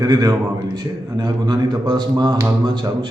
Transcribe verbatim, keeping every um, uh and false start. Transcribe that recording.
કરી દેવામાં આવેલી છે અને આ ગુનાની તપાસમાં હાલમાં ચાલુ છે.